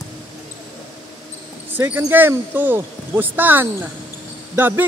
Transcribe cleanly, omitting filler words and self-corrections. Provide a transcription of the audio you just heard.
Second game to Bustan, the big.